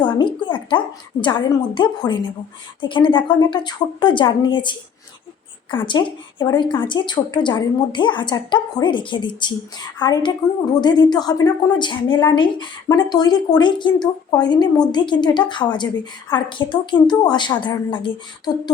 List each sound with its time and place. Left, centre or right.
0.0 s a woman's voice: centre